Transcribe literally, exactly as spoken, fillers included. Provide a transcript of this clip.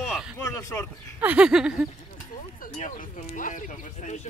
Можно в шортах. Не, просто у меня это.